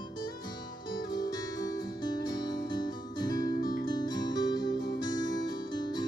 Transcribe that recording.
(no speech)